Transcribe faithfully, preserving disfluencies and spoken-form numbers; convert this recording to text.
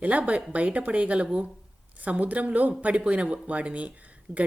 ఎలా బయ బయటపడేయగలవు? సముద్రంలో పడిపోయిన వాడిని.